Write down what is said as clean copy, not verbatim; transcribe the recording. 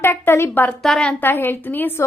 Contact ಅಲ್ಲಿ ಬರ್ತಾರೆ ಅಂತ ಹೇಳ್ತೀನಿ. ಸೊ.